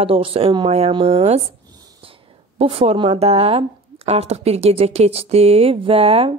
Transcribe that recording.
Doğrusu ön mayamız. Bu formada artıq bir gecə keçdi və